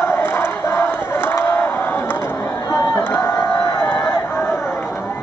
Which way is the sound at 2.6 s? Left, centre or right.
Left.